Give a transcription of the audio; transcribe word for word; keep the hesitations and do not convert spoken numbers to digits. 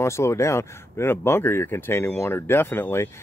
Want to slow it down, but in a bunker you're containing water definitely.